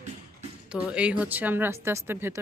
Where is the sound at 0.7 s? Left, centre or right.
Centre.